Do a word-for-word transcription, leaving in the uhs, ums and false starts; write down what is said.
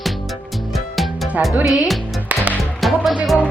자, 또리 다섯 번째 공.